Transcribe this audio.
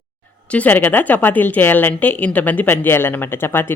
చూశారు కదా, చపాతీలు చేయాలంటే ఇంతమంది పని చేయాలన్నమాట. చపాతీలు.